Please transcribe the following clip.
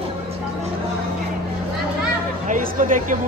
भाई इसको देख के।